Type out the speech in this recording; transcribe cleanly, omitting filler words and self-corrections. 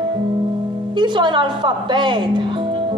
Io sono analfabeta.